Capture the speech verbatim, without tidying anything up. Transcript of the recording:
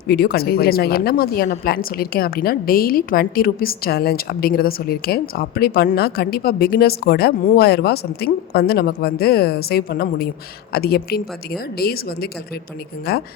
Video கண்டிப்பாக. நான் என்ன மாதிரியான பிளான் சொல்லியிருக்கேன் அப்படின்னா, daily twenty rupees challenge அப்படிங்கிறத சொல்லியிருக்கேன். ஸோ அப்படி பண்ணால் கண்டிப்பாக பிகினர்ஸ் கூட மூவாயிரரூபா சம்திங் வந்து நமக்கு வந்து சேவ் பண்ண முடியும். அது எப்படின்னு பார்த்தீங்கன்னா, டேஸ் வந்து கால்குலேட் பண்ணிக்கோங்க.